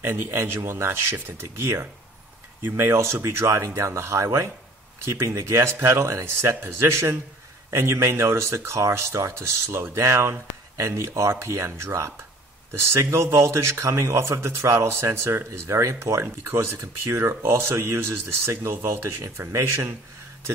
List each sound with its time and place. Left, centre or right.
0.0 s a man's voice: right